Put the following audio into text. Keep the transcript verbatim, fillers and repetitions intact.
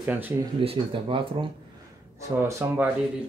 You can see this is the bathroom. So somebody did.